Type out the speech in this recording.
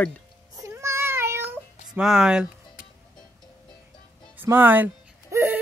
Smile. Smile. Smile.